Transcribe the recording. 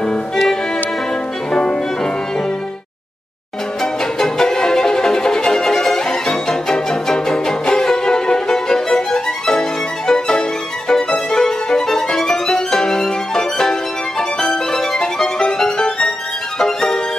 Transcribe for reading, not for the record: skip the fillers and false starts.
(no speech)